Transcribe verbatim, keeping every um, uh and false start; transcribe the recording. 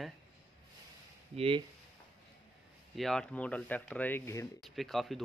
ये ये आठ मॉडल ट्रैक्टर है, इस पे काफ़ी।